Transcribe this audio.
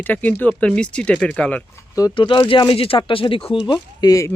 এটা কিন্তু আপনার মিষ্টি টাইপের কালার। তো টোটাল যে আমি যে চারটা শাড়ি খুলবো, এই।